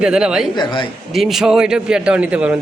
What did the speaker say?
না ভাই? ভাই। ডিম সহ এটা পেয়ারটাও নিতে পারবেন।